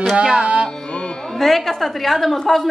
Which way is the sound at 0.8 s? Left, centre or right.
Left.